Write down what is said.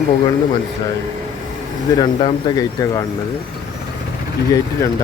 പോകുകയാണെന്ന് മനസ്സിലായി. ഇത് രണ്ടാമത്തെ ഗേറ്റാണ് കാണുന്നത്. ഈ ഗേറ്റ്.